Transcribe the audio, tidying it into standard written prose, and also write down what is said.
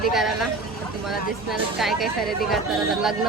करायला. तर तुम्हाला दिसणारच काय काय खरेदी करताना. तर लग्न.